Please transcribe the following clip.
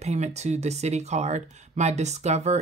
Payment to the Citi card. My Discover